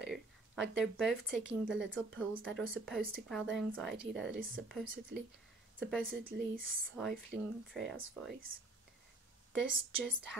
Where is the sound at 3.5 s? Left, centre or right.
Centre.